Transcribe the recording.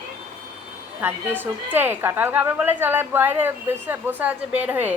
হাত দিয়ে শুকছে, কাঁঠাল খাবে বলে চলে বাইরে বসে বসে আছে বের হয়ে।